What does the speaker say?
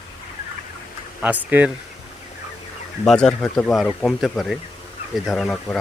আজকের বাজার হয়তো বা আরও কমতে পারে এই ধারণা করা।